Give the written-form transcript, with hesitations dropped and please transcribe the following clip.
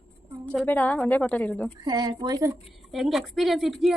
ಚೆಲ್ಬೇಡ, ಒಂದೇ ಬಾಟಲ್ ಇರೋದು. ಪೋಯ್ಕ ಹೆಂಗೆ ಎಕ್ಸ್ಪೀರಿಯನ್ಸ್ ಇಜ್ಜಿ.